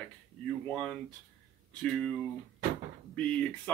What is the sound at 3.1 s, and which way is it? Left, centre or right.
Speech, centre.